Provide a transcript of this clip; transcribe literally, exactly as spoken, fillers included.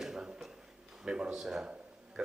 මේ මනුස්සයා.